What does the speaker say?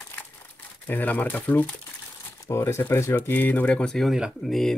Es de la marca Fluke. Por ese precio aquí no habría conseguido ni